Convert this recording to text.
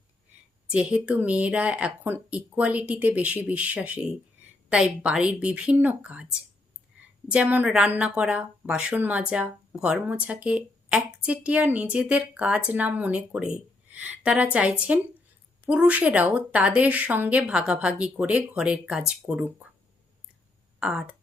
যেহেতু মেয়েরা এখন ইকুয়ালিটিতে বেশি বিশ্বাসী, তাই বাড়ির বিভিন্ন কাজ যেমন রান্না করা, বাসন মাজা, ঘর মোছাকে একচেটিয়া নিজেদের কাজ না মনে করে তারা চাইছেন পুরুষেরাও তাদের সঙ্গে ভাগাভাগি করে ঘরের কাজ করুক। আর